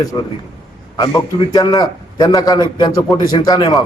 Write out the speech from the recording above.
वर दिली. आणि मग तुम्ही त्यांना त्यांना का नाही, त्यांचं कोटेशन का नाही मागवलं?